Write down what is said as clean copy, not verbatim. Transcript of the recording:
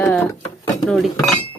ನೋಡಿ.